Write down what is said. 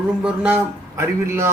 கொழும்பர்னா அறிவில்லா.